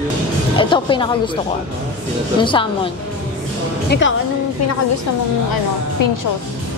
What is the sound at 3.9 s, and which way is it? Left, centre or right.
Speech, left.